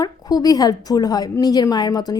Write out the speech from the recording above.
খুবই হেল্পফুল হয়, নিজের মায়ের মতনই।